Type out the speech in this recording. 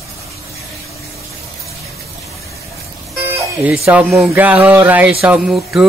Iso munggah ora iso mudhun.